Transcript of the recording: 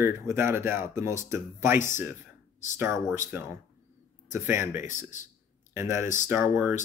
Without a doubt, the most divisive Star Wars film to fan bases, and that is Star Wars.